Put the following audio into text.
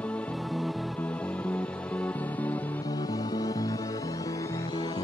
(no speech)